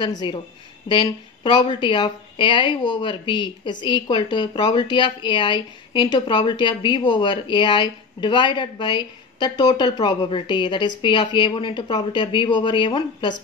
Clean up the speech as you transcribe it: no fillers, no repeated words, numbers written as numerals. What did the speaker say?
Than 0. Then probability of AI over B is equal to probability of AI into probability of B over AI divided by the total probability, that is P of A1 into probability of B over A1 plus.